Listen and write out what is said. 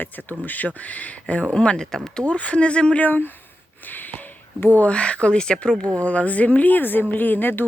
Тому що у мене там торф, не земля. Бо колись я пробувала в землі не дуже.